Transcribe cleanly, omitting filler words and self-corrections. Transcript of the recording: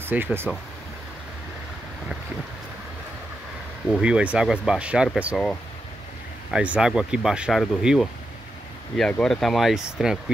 Vocês, pessoal. Aqui, ó. O rio, as águas baixaram, pessoal, ó. As águas aqui baixaram do rio, ó. E agora tá mais tranquilo.